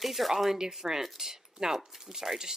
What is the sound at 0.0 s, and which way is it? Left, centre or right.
Speech, centre.